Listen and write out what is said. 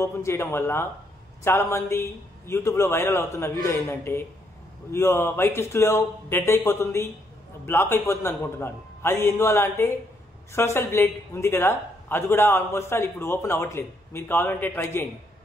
Open చేయడం వల్ల చాలామంది యూట్యూబ్లో వైరల్ అవుతున్న వీడియో ఏంటంటే YT studio dead అయిపోతుంది, బ్లాక్ అయిపోతుంది అనుకుంటున్నారు. అది ఎందువల్ల అంటే సోషల్ బ్లేడ్ ఉంది కదా, అది కూడా ఆల్మోస్ట్ ఆల్ ఇప్పుడు ఓపెన్ అవ్వట్లేదు. మీరు కావాలంటే ట్రై చేయండి.